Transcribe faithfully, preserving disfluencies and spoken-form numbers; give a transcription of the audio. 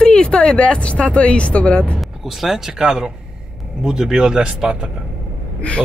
Tri, sto i deset, šta to je isto, brate? Ako u sledećem kadru bude bilo deset pataka, to.